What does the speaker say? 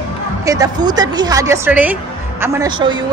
Okay, the food that we had yesterday, I'm gonna show you.